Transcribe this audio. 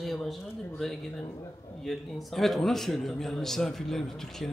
Yabancılar değil, buraya gelen yerli insanlar. Evet, onu söylüyorum. Yani misafirlerimiz, Türkiye'nin.